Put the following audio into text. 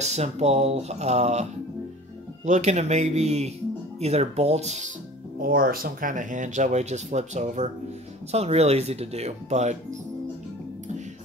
Simple, looking to maybe either bolts or some kind of hinge, that way it just flips over. Something real easy to do, but.